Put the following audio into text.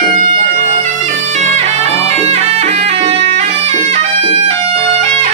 再传。好。